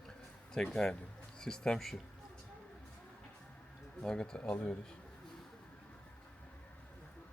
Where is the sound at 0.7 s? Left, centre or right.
Centre.